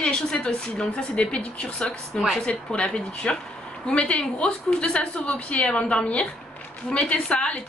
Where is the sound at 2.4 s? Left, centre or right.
Left.